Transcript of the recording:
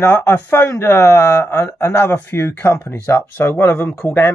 Now, I phoned another few companies up. So one of them called